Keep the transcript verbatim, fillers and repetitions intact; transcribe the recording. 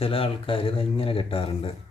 ചില ആൾക്കാർ ഇങ്ങനെ കെട്ടാറുണ്ട്.